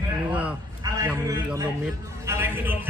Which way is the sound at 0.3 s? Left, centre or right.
Centre.